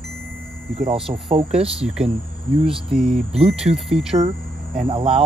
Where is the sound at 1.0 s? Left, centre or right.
Centre.